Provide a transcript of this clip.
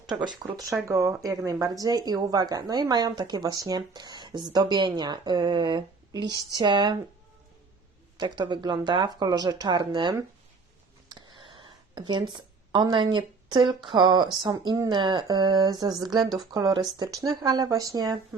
Czegoś krótszego jak najbardziej. I uwaga, no i mają takie właśnie zdobienia. Liście, tak to wygląda, w kolorze czarnym. Więc one nie tylko są inne ze względów kolorystycznych, ale właśnie